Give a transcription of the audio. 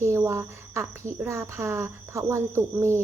devā abhilābhā bhavantu me.